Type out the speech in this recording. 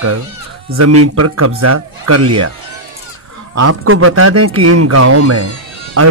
कर जमीन पर कब्जा कर लिया। आपको बता दें कि इन गांवों में।